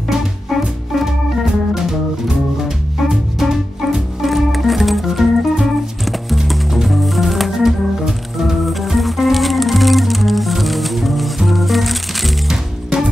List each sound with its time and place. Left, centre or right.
0.5 s music: centre
1.8 s music: centre
4.3 s organ: centre
6.9 s music: centre
7.6 s organ: centre
8.8 s music: centre
12.4 s music: right